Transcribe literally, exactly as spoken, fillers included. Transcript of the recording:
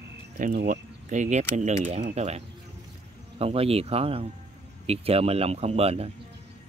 Thế nó cái ghép nên đơn giản không các bạn, không có gì khó đâu, chỉ chờ mình lòng không bền thôi.